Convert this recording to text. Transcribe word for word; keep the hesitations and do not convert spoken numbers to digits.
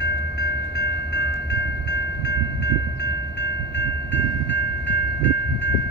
(no speech)